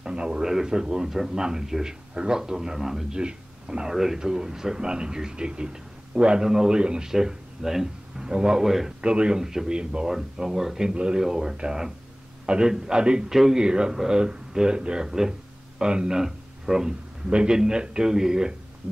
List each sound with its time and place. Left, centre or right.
0.0 s a man's voice: centre
3.2 s speech: centre
3.9 s a man's voice: centre
9.0 s a man's voice: centre